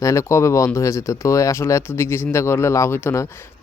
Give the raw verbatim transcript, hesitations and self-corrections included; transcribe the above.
নাহলে কবে বন্ধ হয়ে যেত। তো আসলে এত দিক দিয়ে চিন্তা করলে লাভ হইতো না।